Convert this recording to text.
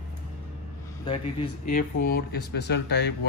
That it is A4 special type.